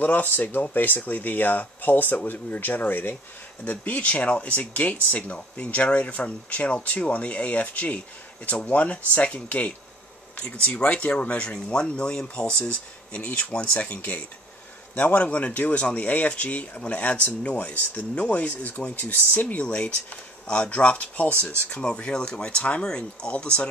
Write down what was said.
Off signal, basically the pulse that we were generating, and the B channel is a gate signal being generated from channel 2 on the AFG. It's a 1 second gate. You can see right there we're measuring 1 million pulses in each 1 second gate. Now what I'm going to do is on the AFG, I'm going to add some noise. The noise is going to simulate dropped pulses. Come over here, look at my timer, and all of a sudden